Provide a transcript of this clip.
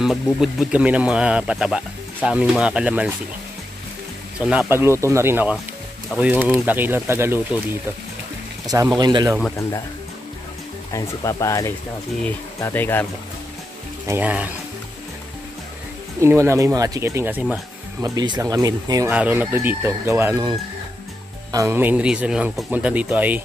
Magbubudbud kami ng mga pataba sa aming mga kalamansi. So napagluto na rin ako. Ako yung dakilang tagaluto dito. Kasama ko yung dalawang matanda. Ayan si Papa Alex at si Tatay Carlo. Ayan. Iniwan namin yung mga chikiting kasi mabilis lang kami ngayong araw na to dito. Gawa nung ang main reason lang pagpunta dito ay